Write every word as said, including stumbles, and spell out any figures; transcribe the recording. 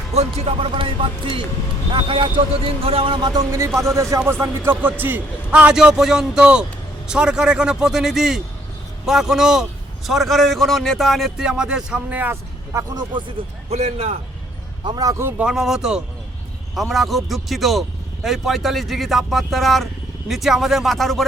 বঞ্চিত আবার আমি পাচ্ছি। এক হাজার চোদ্দ দিন ধরে আমরা মাতঙ্গিনী পাদদেশে অবস্থান বিক্ষোভ করছি, আজও পর্যন্ত সরকারের কোনো প্রতিনিধি বা কোনো সরকারের কোনো নেতা নেত্রী আমাদের সামনে আস এখনও উপস্থিত হলেন না। আমরা খুব মর্মাহত, আমরা খুব দুঃখিত। এই পঁয়তাল্লিশ ডিগ্রি তাপমাত্রার নিচে আমাদের মাথার উপরে।